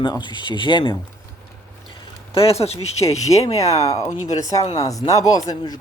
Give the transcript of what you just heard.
Oczywiście ziemią. To jest oczywiście ziemia uniwersalna z nawozem już.